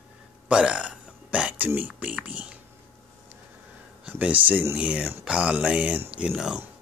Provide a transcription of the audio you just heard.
But back to me, baby. I've been sitting here parlaying, you know.